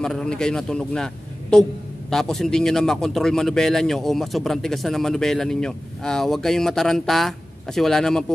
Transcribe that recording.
Marinig kayo na tunog na tug. Tapos hindi nyo na makontrol manubela nyo o sobrang tigas na ng manubela ninyo. Huwag kayong mataranta kasi wala naman po.